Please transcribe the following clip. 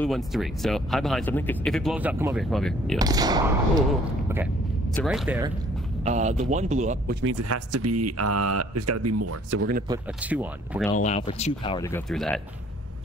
One's 3. So hide behind something, because if it blows up, come over here, come over here. Yeah. Oh, okay. So right there, the 1 blew up, which means it has to be, there's got to be more. So we're going to put a 2 on. We're going to allow for 2 power to go through that.